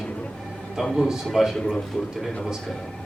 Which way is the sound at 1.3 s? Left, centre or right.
Centre.